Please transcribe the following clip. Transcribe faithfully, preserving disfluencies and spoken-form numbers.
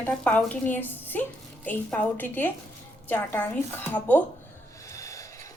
একটা পাউরুটি নিয়ে এসেছি, এই পাউরুটি দিয়ে চাটা আমি খাবো।